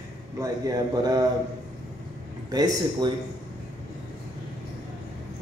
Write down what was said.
Like, yeah, but basically.